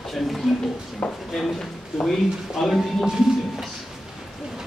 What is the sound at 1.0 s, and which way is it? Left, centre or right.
Speech, left.